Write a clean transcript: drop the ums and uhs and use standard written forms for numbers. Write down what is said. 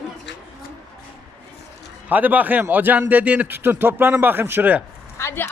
Hadi bakayım, hocanın dediğini tutun, toplanın bakayım şuraya. Hadi.